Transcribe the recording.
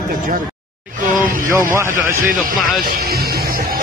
يوم 21/12.